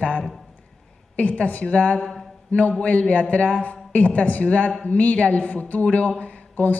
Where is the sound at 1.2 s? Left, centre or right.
Left.